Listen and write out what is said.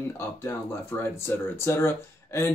Up, down, left, right, etc., etc. And